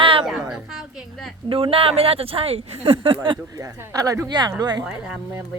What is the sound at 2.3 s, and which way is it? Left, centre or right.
Speech, right.